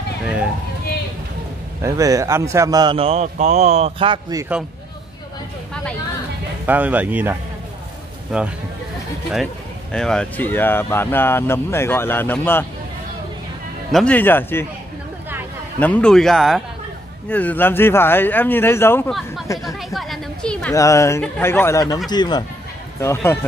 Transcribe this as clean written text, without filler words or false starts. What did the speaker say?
Đấy, về ăn xem nó có khác gì không. 37.000 à? Rồi. Đấy. Đây và chị bán nấm này gọi là nấm nấm gì nhỉ chị? Nấm đùi gà. Nấm đùi gà á? Làm gì phải, em nhìn thấy giống. Mọi người còn hay gọi là nấm chim à? À, hay gọi là nấm chim à? Rồi.